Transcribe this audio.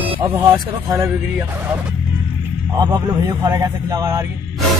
अब हाँ इसका तो खाना बिगड़ी है। अब आप अपने भैया को खाना कैसे खिलाएगा यार ये?